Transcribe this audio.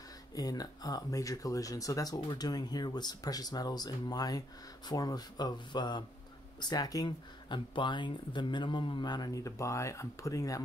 in a major collision. So that's what we're doing here with precious metals in my form of stacking. I'm buying the minimum amount I need to buy. I'm putting that